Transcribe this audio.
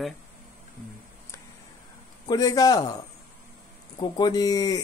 ね。これが、ここに。